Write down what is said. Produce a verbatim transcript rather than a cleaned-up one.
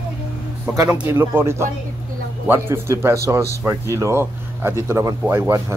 Magkano ang kilo po dito? one fifty lang po. one hundred fifty pesos per kilo. At dito naman po ay one hundred.